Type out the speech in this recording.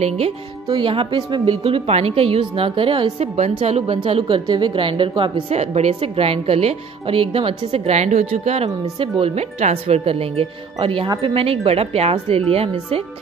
लेंगे। तो यहाँ पे इसमें बिल्कुल भी पानी का यूज़ ना करें और इसे बंद चालू बंद चालू करते हुए ग्राइंडर को आप इसे बढ़िया से ग्राइंड कर लें। और ये एकदम अच्छे से ग्राइंड हो चुका है और हम इसे बोल में ट्रांसफ़र कर लेंगे। और यहाँ पे मैंने एक बड़ा प्याज ले लिया, हम इसे।